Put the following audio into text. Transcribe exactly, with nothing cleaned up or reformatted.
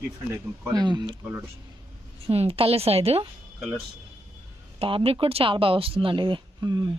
Different item quality colours. Colours ఇది. Colours. Fabric కూడా చాలా బాగా వస్తుందండి ఇది. మ్మ్.